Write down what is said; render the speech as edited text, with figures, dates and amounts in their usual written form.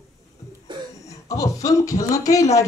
अब फिल्म खेल्नकै लागि।